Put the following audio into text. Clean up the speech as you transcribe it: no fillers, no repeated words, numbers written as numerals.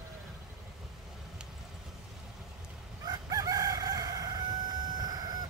(no speech)